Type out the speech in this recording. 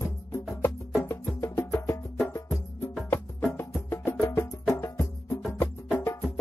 (no speech)